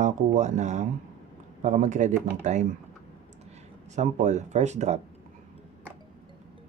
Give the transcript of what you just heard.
Makakuha ng, para mag-credit ng time. Sample, first drop.